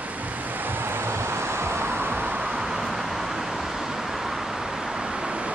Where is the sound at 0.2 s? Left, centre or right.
Right.